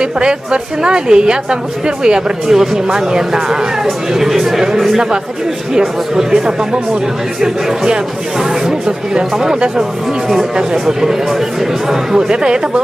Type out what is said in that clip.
Проект в Арсенале, я там вот впервые обратила внимание на вас, один из первых. Вот где-то, по-моему, я смутно вспоминаю, по-моему, даже в нижнем этаже вы были. Вот, это было.